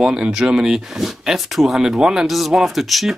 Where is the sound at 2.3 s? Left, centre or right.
Centre.